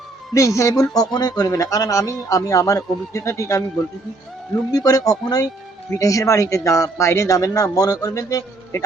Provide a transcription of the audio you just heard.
Please এই ভুল কখনোই করবেন না। কারণ আমি আমি আমার অভিজ্ঞতা থেকে আমি বলতেছি, লুঙ্গি পরে কখনোই বিদেশের বাড়িতে বাইরে যাবেন না। মনে করবেন যে এটা।